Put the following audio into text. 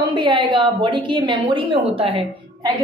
भी आएगा, बॉडी की मेमोरी में होता है।